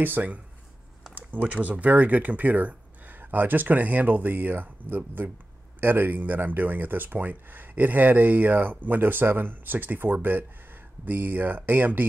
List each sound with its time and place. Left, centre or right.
0.0 s speech: right